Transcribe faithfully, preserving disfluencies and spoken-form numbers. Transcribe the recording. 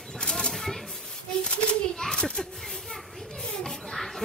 They squeeze your neck.